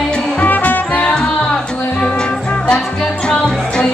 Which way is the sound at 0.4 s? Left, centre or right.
Left.